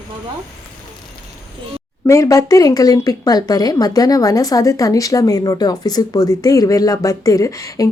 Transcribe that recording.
ಮೇರ್ ಬತ್ತೆರ್ ಎಂಕಲೆನ್ ಪಿಕ್ ಮಲ್ಪರೆ. ಮಧ್ಯಾಹ್ನ ವನಸಾದ್ ತನಿಷ್ಲ ಮೇರ್ನೋಟೆ ಆಫೀಸಿಗೆ ಪೋದಿತ್ತೆ. ಇರ್ವೆರ್ಲ ಬತ್ತೆರ್.